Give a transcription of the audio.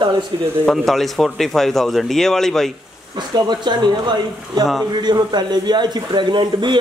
45 की दे देंगे। 45, 45,000। ये वाली भाई? इसका बच्चा नहीं है भाई, ये अपनी वीडियो में पहले भी आई थी, प्रेग्नेंट भी।